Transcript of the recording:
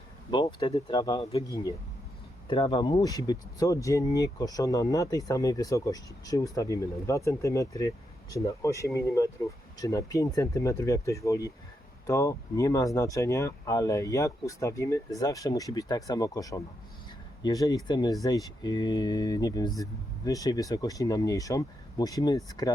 Bo wtedy trawa wyginie. Trawa musi być codziennie koszona na tej samej wysokości. Czy ustawimy na 2 cm, czy na 8 mm, czy na 5 cm, jak ktoś woli. To nie ma znaczenia, ale jak ustawimy, zawsze musi być tak samo koszona. Jeżeli chcemy zejść, nie wiem, z wyższej wysokości na mniejszą, musimy skracać.